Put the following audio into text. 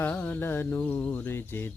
আলা নূর। যে।